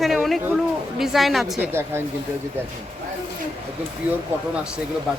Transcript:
এখানে অনেকগুলো ডিজাইন আছে। দেখান কিন্তু, এই যে দেখেন একদম পিওর কটন আসছে এগুলো।